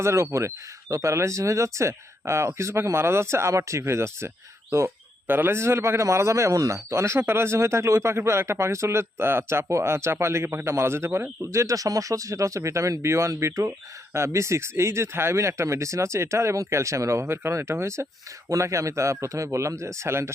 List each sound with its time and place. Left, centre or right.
0.0 s speech: right
5.3 s speech: right